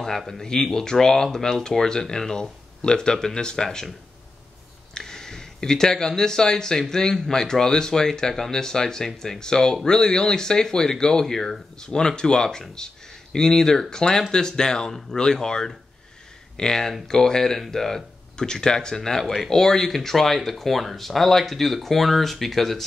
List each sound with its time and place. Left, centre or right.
0.3 s speech: centre
4.9 s speech: centre